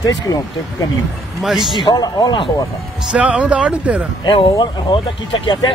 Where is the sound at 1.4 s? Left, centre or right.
Centre.